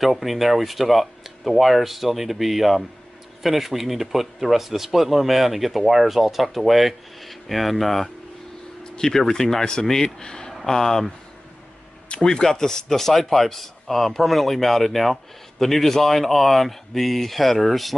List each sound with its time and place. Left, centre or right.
0.0 s speech: centre
8.8 s speech: centre
12.1 s speech: centre